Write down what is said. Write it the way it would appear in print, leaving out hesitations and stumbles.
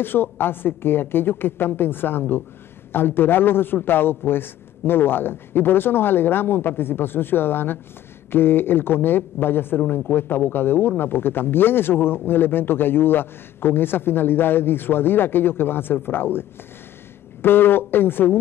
Eso hace que aquellos que están pensando alterar los resultados, pues no lo hagan. Y por eso nos alegramos en Participación Ciudadana que el CONEP vaya a hacer una encuesta boca de urna, porque también eso es un elemento que ayuda con esa finalidad de disuadir a aquellos que van a hacer fraude. Pero en segundo